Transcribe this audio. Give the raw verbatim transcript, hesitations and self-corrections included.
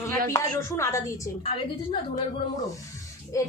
পেঁয়াজ রসুন আদা দিয়েছে। আগে দিতিস না ধনের গুঁড়ো মুড়ো।